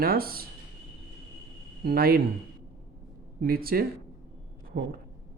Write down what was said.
-9, নিচে 4।